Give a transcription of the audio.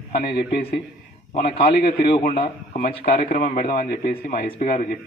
అని చెప్పేసి మనం ఖాళీగా తిరగకుండా ఒక మంచి కార్యక్రమం పెడదామని చెప్పేసి మా ఎస్పీ గారు చెప్పి.